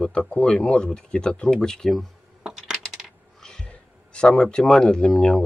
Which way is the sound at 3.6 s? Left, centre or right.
Left.